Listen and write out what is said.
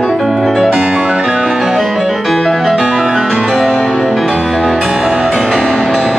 (no speech)